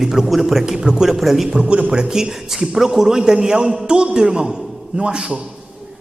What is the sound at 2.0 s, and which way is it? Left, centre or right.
A man's voice, centre.